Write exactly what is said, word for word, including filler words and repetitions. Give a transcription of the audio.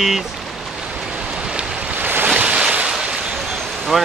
You want